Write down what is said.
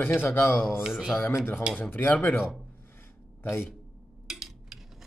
Recién sacado, o sea, obviamente lo dejamos enfriar, pero está ahí.